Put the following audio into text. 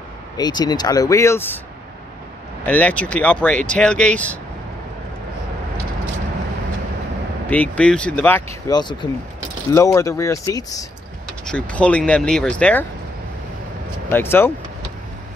18-inch alloy wheels, electrically operated tailgate, big boot in the back. We also can lower the rear seats through pulling them levers there, like so.